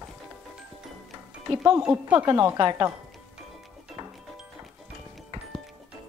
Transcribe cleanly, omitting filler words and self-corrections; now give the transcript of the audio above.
ഇപ്പം ഉപ്പൊക്കെ നോക്കാം കേട്ടോ.